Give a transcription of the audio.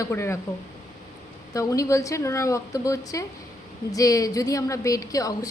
করে রাখো। তো উনি বলছেন, ওনার বক্তব্য হচ্ছে যে যদি আমরা বেডকে অগোছালো।